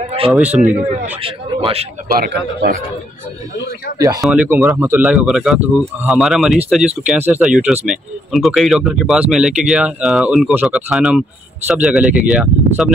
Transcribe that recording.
او هیڅ هم نه دي کړي۔ माशाअल्लाह, बारकल्लाह, बारकल्लाह। अस्सलाम वालेकुम वरहमतुल्लाहि वबरकातुहू। हमारा मरीज़ था जिसको कैंसर था यूट्रस में, उनको कई डॉक्टर के पास में लेके गया, उनको शौकत खानम सब जगह लेके गया, सब।